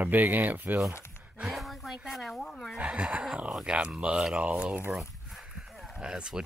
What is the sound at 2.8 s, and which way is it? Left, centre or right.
Speech, centre.